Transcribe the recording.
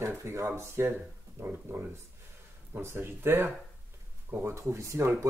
Un trigramme ciel dans le Sagittaire, qu'on retrouve ici dans le